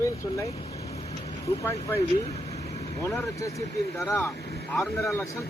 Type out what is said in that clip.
Wheels ఉన్నాయి. 2.5 వి. Owner వచ్చేసి దీని ధర 6.5 లక్షలు.